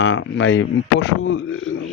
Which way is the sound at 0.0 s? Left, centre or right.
Left.